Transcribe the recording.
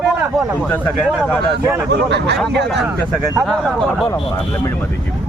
तुमचं सगळ्यांना झालं असेल तर बोलू. तुमचं सगळ्यांचं पार्लमेंटमध्ये जी.